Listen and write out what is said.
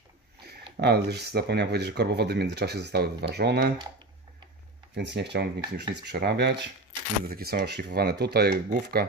A, już zapomniałem powiedzieć, że korbowody w międzyczasie zostały wyważone, więc nie chciałem w nich już nic przerabiać. Takie są szlifowane tutaj, główka.